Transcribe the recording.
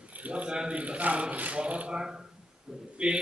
Ez azt jelenti, hogy a számokat is hallhatták, hogy fény.